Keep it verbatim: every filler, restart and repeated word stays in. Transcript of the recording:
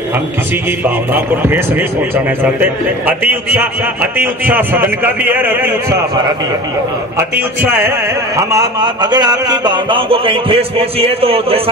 हम किसी की भावना को ठेस नहीं पहुंचाना चाहते। अति उत्साह अति उत्साह सदन का भी है और अति उत्साह हमारा भी है। अति उत्साह है। हम आप अगर आपकी भावनाओं को कहीं ठेस पहुंची है तो जैसा।